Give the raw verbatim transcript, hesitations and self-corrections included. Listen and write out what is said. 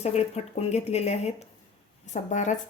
सगळे फटकून घेतलेले आहेत. असा बाराच.